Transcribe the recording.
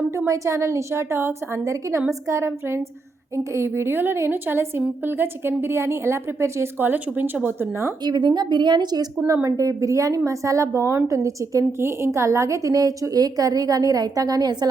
To my channel Nisha talks. అందరికీ నమస్కారం friends. ఇంకా ఈ వీడియోలో నేను చాలా సింపుల్గా చికెన్ బిర్యానీ ఎలా ప్రిపేర్ చేసుకోవాలో చూపించబోతున్నా. ఈ విధంగా బిర్యానీ చేసుకున్నామంటే బిర్యానీ మసాలా బాగుంటుంది చికెన్కి. ఇంకా అలాగే తినేయచ్చు. ఏ కర్రీ కానీ రైతా కానీ అసలు.